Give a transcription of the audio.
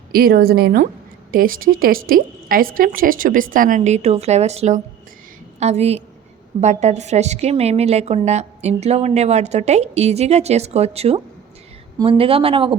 ఈరోజు నేను tasty tasty ice cream చేసి చూపిస్తానండి 2 ఫ్లేవర్స్లో. అవి butter, fresh cream ఏమీ లేకుండా ఇంట్లో ఉండే వాటితోటే ఈజీగా చేసుకోవచ్చు. ముందుగా మనం ఒక